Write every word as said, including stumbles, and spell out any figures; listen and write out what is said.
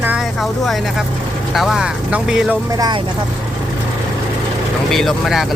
นาให้เขาด้วยนะครับ แต่ว่าน้องบีล้มไม่ได้นะครับ น้องบีล้มไม่ได้ก็